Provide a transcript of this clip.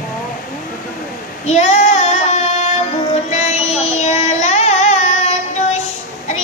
Ya bunayya la tusyrik.